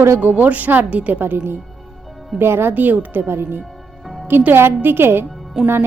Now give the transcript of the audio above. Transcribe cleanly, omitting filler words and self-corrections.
করে গোবর সার দিতে পারিনি, বেড়া দিয়ে উঠতে পারিনি। কিন্তু একদিকে উনানে।